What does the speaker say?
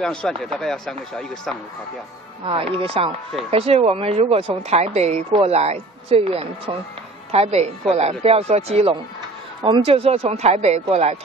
这样算起来大概要3个小时，一个上午跑掉。啊，一个上午。对。可是我们如果从台北过来，最远从台北过来，不要说基隆，我们就说从台北过来。